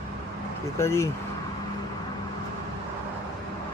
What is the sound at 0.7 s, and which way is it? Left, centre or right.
Speech, centre.